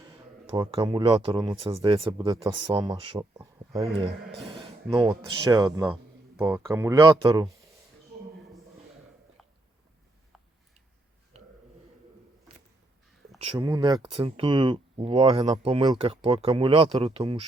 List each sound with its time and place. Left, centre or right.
0.1 s speech: centre
3.9 s speech: right
4.9 s speech: centre
11.3 s a sound: right
13.4 s speech: right